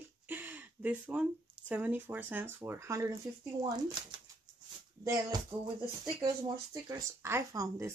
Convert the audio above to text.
This one, 74 cents for 151. Then let's go with the stickers, more stickers. I found this.